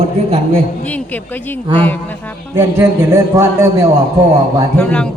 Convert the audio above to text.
ดคือกันเว้ย ยิ่งเก็บก็ยิ่งแตกนะคะ เลื่อนเชิญเจริญพรเด้อไม่ออกพ่อออกบาท กำลัง